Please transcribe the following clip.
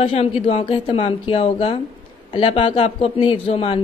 शाम की दुआओं का अहतमाम किया होगा। अल्लाह पाक आपको अपने हिफ्ज़ व अमान।